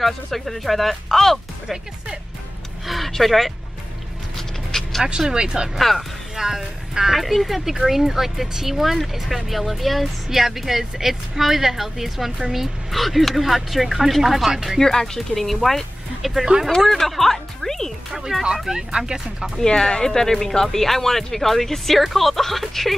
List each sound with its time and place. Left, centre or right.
0.0 s speech: centre
2.9 s speech: centre
4.4 s dog: centre
5.3 s speech: right
5.8 s speech: centre
6.3 s speech: centre
14.8 s speech: centre
18.7 s speech: centre
19.6 s speech: centre